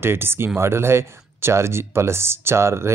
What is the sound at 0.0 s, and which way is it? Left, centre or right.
Speech, right.